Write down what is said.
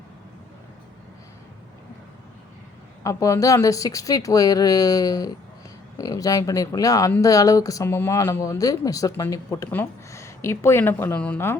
அப்போ வந்து அந்த 6 feet wire join பண்ணியிருக்கோம் இல்லையா, அந்த அளவுக்கு சமமாக நம்ம வந்து மெஷர் பண்ணி போட்டுக்கணும். இப்போ என்ன பண்ணணும்னா,